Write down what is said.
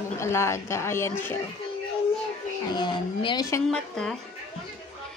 Alaga. Ayan siya. Ayan. Meron siyang mata.